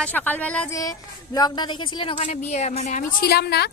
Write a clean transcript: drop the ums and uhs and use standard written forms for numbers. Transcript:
সকালবেলা যে ব্লগটা দেখেছিলেন ওখানে বিয়ে, মানে আমি ছিলাম না।